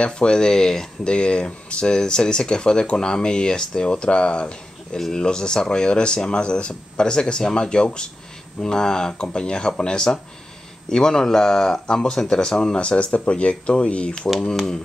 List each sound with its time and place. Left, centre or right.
0.0 s speech: left
4.9 s speech: centre
12.8 s speech: left
14.4 s speech: centre